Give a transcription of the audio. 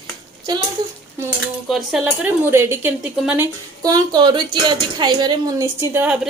ଚାଲନ୍ତୁ, ମୁଁ କରିସାରିଲା ପରେ ମୁଁ ରେଡ଼ି କେମିତି, ମାନେ କ'ଣ କରୁଛି ଆଜି ଖାଇବାରେ, ମୁଁ ନିଶ୍ଚିତ ଭାବରେ।